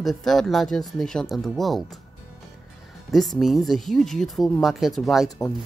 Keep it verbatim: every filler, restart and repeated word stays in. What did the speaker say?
The third largest nation in the world. This means a huge youthful market right on.